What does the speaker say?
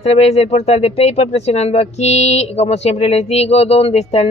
Través del portal de PayPal, presionando aquí, como siempre les digo, dónde está el